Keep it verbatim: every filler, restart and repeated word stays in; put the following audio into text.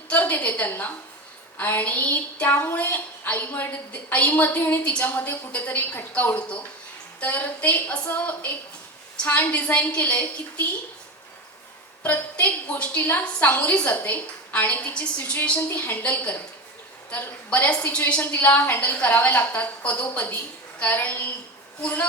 उत्तर देते त्यांना आणि त्यामुळे आईमध्ये आईमध्ये आणि तिच्यामध्ये कुठेतरी खटका उडतो. तर ते असं एक छान डिझाईन केलं आहे की ती प्रत्येक गोष्टीला सामोरी जाते आणि तिची सिच्युएशन ती हँडल करते. तर बऱ्याच सिच्युएशन तिला हँडल कराव्या लागतात पदोपदी, कारण पूर्ण.